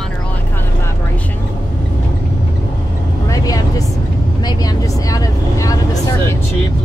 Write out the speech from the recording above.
Or all that kind of vibration. Or maybe I'm just out of the circuit. Cheap.